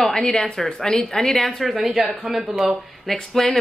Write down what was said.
I need answers. I need answers. I need y'all to comment below and explain to